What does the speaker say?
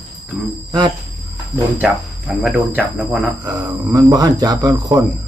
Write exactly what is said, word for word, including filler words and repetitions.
อืม ชัด โดนจับฝันว่าโดนจับนะพ่อเนาะ เอ่อมันบ่ทันจับมันคน